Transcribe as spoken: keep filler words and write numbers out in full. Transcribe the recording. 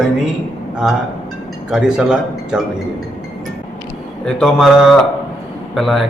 એની આ કાર્યશાળા ચાલુ થઈ ગઈ. એ તો અમારા પહેલાં.